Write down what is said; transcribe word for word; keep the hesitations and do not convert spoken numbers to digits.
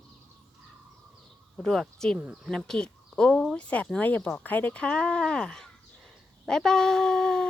ลวกจิ้มน้ำพริก โอ้ยแซ่บน้อยอย่าบอกใครเลยค่ะ บ๊ายบาย